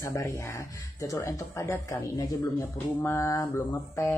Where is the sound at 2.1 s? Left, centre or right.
Left.